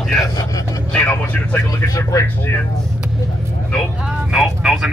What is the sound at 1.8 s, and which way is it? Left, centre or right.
Speech, left.